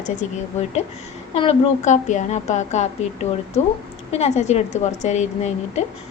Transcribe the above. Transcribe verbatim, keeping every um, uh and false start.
അച്ചാച്ചിക്ക് പോയിട്ട് നമ്മൾ ബ്രൂ കാപ്പിയാണ്, അപ്പോൾ ആ കാപ്പി ഇട്ട് കൊടുത്തു. പിന്നെ അച്ചാച്ചിയുടെ അടുത്ത് കുറച്ച് നേരം ഇരുന്ന് കഴിഞ്ഞിട്ട്.